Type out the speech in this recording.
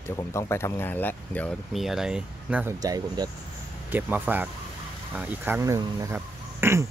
เดี๋ยวผมต้องไปทำงานแล้ว เดี๋ยวมีอะไรน่าสนใจผมจะ เก็บมาฝาก อีกครั้งหนึ่งนะครับ